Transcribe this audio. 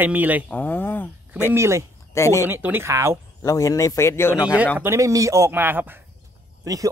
มีเลย อ๋อ คือไม่มีเลย แต่นี่ ตัวนี้ขาว เราเห็นในเฟซเยอะ ตัวนี้เยอะครับตัวนี้ไม่มีออกมาครับ ตัวนี้คือ